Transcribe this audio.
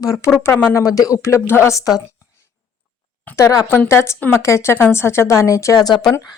भरपूर प्रमाणामध्ये उपलब्ध असतात. तर आपण त्याच मक्याच्या कणसाच्या दाण्याचे आज आपण.